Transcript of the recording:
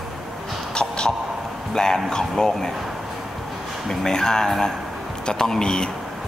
Top top แบรนด์ของโลกเนี่ย1 ใน 5นะจะต้องมี